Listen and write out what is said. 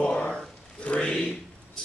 4, 3.